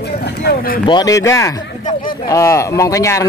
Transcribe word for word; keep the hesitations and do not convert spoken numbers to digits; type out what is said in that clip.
Bo Dega. Ờ, mong tanya.